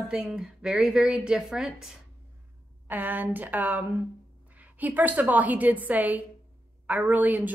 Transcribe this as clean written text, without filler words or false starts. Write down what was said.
Something very, very different. And he, first of all, he did say, I really enjoy.